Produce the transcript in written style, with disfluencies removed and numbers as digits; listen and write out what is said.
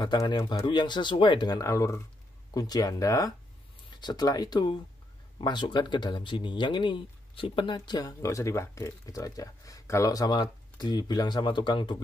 Batangan yang baru yang sesuai dengan alur kunci Anda. Setelah itu masukkan ke dalam sini. Yang ini simpen aja, nggak usah dipakai, gitu aja. Kalau sama dibilang sama tukang.